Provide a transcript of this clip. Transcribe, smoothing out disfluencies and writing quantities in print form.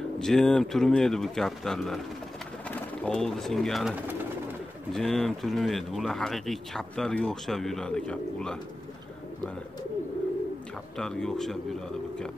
Jim turmaydi bu kaptarlar. Tovuqni singari jim turmaydi. Ular haqiqiy kaptarga o'xshab yuradi ular. Mana kaptarga o'xshab yuradi bu kaptar.